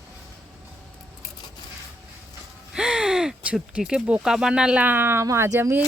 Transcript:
ছুটকিকে বোকা বানালাম। আজ আমি এই